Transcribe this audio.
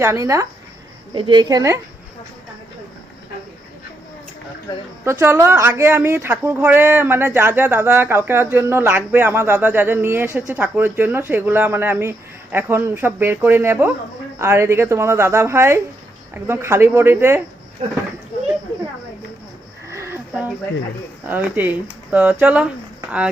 জানি না। এই যে এখানে। তো চলো আগে আমি ঠাকুর ঘরে মানে যা যা দাদা কালকের জন্য লাগবে, আমার দাদা যা যা নিয়ে এসেছে ঠাকুরের জন্য সেগুলা মানে আমি এখন সব বের করে নেব। আর এদিকে তোমাদের দাদা ভাই একদম খালি বডিতে ওইটাই। তো চলো।